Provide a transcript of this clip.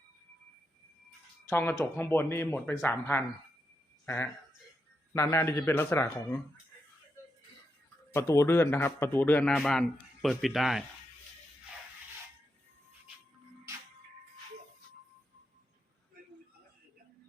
ช่องกระจกข้างบนนี่หมดไป3,000นะฮะ ด้านหน้านี่จะเป็นลักษณะของ ประตูเลื่อนนะครับ ประตูเลื่อนหน้าบ้านเปิดปิดได้